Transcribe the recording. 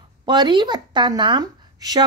પરી વત્તા નામ.